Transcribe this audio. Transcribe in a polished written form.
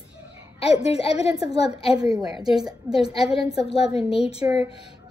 There's evidence of love everywhere. There's evidence of love in nature.